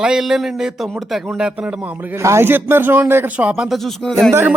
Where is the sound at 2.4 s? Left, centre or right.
Right.